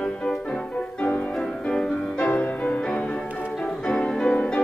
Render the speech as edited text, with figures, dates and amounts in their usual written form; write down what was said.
(no speech)